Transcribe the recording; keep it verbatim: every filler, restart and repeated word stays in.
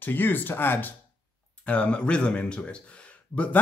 to use to add um, rhythm into it. But that